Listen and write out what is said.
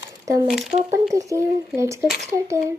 तो मैं इसको ओपन करती हूँ। Let's get started.